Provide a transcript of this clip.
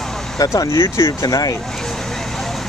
That's on YouTube tonight.